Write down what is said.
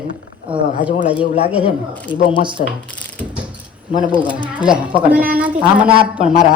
હાજમોલા જેવું લાગે છે ને, એ બહુ મસ્ત છે, મને બહુ ભાવે. લે પકડ. મને નથી. હા, મને આપ પણ મારા.